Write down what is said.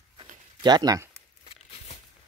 Chết nè.